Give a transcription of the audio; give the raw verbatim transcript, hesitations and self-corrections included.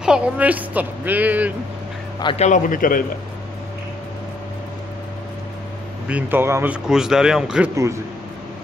Oh, Mister Bean. Akalar, buni qaranglar. Bin tog'amiz ko'zlari ham g'irt o'zi.